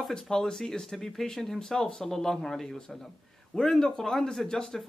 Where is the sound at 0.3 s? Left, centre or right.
Centre.